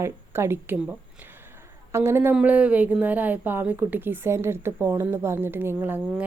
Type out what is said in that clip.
കടിക്കുമ്പോൾ. അങ്ങനെ നമ്മൾ വൈകുന്നേരം ആയപ്പോൾ ആമിക്കുട്ടിക്ക് ഇസേന്റെ അടുത്ത് പോകണമെന്ന് പറഞ്ഞിട്ട് ഞങ്ങൾ അങ്ങനെ.